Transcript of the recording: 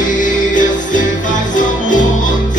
Se faz ao monte.